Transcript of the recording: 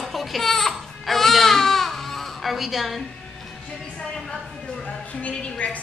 Okay. Are we done? Are we done? Should we sign him up for the community rec?